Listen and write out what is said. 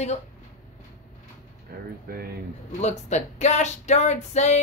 Everything looks the gosh darn same.